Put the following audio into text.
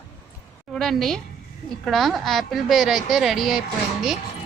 చూడండి, ఇక్కడ Apple bear అయితే రెడీ అయిపోయింది.